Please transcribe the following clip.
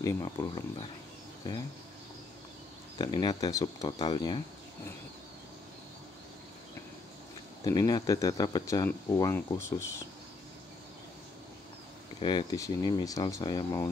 50 lembar. Oke. Dan ini ada subtotalnya. Dan ini ada data pecahan uang khusus. Oke, di sini misal saya mau